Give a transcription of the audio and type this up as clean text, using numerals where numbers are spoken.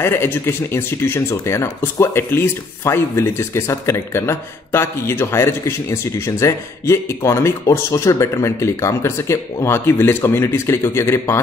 Higher education institutions होते हैं ना, उसको at least 5 villages के साथ कनेक्ट करना, ताकि ये जो higher education institutions है ये इकोनॉमिक और सोशल बेटरमेंट के लिए काम कर सके वहां की विलेज कम्युनिटीज के लिए, क्योंकि अगर ये 5